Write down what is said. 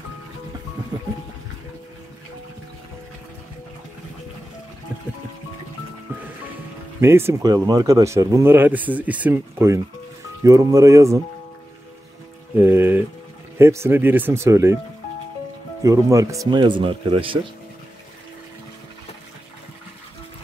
Ne isim koyalım arkadaşlar? Bunlara hadi siz isim koyun. Yorumlara yazın. Hepsine bir isim söyleyin. Yorumlar kısmına yazın arkadaşlar.